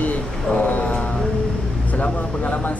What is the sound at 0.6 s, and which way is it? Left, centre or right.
Mantra, left.